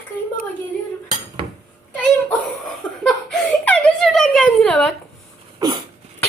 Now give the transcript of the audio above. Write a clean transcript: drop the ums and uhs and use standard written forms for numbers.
Kayınbaba geliyorum. Kanka şuradan kendine bak.